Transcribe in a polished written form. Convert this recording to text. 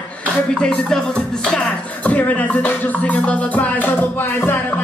Every day the devil's in disguise, appearing as an angel singing lullabies. Otherwise, idolize.